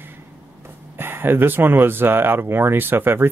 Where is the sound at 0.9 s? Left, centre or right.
Right.